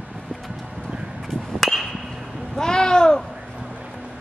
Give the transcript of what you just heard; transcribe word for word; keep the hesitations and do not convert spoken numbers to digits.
Vào.